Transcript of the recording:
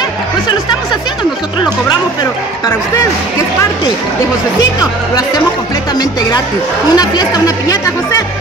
Pues se lo estamos haciendo, nosotros lo cobramos, pero para usted, que es parte de Josecito, lo hacemos completamente gratis. Una fiesta, una piñata, José.